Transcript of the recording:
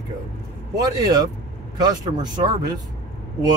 What if customer service was